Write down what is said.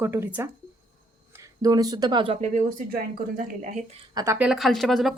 कटोरीचा. दोन्हीसुद्धा बाजू आपल्या व्यवस्थित जॉईन करून झालेल्या आहेत. आता आपल्याला खालच्या बाजूला.